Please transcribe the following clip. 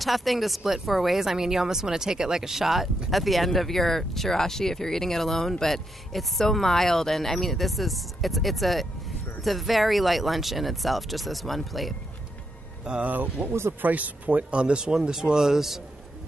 Tough thing to split four ways. I mean, you almost want to take it like a shot at the end of your chirashi if you're eating it alone, but it's so mild, and I mean, it's a very light lunch in itself, just this one plate. What was the price point on this one? This was?